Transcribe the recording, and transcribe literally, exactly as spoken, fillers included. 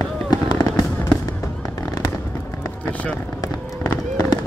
Muhteşem.